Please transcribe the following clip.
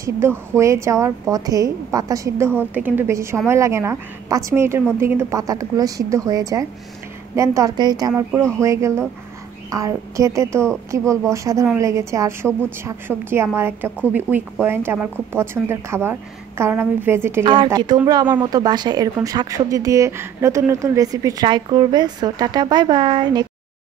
সিদ্ধ হয়ে যাওয়ার পথেই, পাতা সিদ্ধ হতে কিন্তু বেশি সময় লাগে না, 5 মিনিটের মধ্যে কিন্তু পাতাগুলো সিদ্ধ হয়ে যায়। দেন তরকারিটা আমার পুরো হয়ে গেল। আর খেতে তো কি বলবো, অসাধারণ লেগেছে। আর সবুজ শাকসবজি আমার একটা খুবই উইক পয়েন্ট, আমার খুব পছন্দের খাবার, কারণ আমি ভেজিটেরিয়ান। আর কি তোমরা আমার মতো বাসায় এরকম শাকসবজি দিয়ে নতুন নতুন রেসিপি ট্রাই করবে। So tata, bye bye.